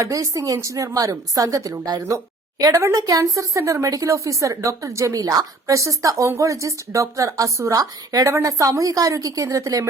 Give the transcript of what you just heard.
Advising എഞ്ചിനീയർമാരും സംഘത്തിലുണ്ടായിരുന്നു. Edavanna Cancer Centre medical officer doctor Jameela, പ്രശസ്ത oncologist doctor Azoora, Edavanna സാമൂഹികാരോഗ്യ കേന്ദ്രത്തിലെ.